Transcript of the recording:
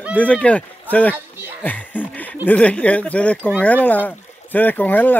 Dice que se descongela la.